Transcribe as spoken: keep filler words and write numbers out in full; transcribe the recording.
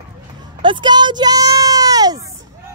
Let's go, Jazz!